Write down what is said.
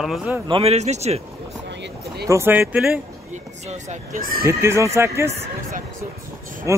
Nomeringiz nechi? 97 97lik 718 718 18 33.